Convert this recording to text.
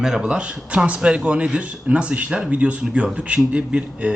Merhabalar. TransferGo nedir? Nasıl işler? Videosunu gördük. Şimdi bir